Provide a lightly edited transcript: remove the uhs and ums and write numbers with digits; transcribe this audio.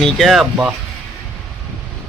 నీకే అబ్బా.